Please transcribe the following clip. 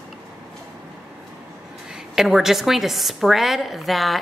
And we're just going to spread that